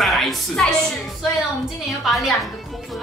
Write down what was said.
再来一次。再续。所以呢，我们今年又把两个苦主。